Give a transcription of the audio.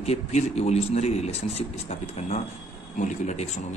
फिर evolutionary relationship स्थापित करना मोलिकुलर टेक्सोनॉमी।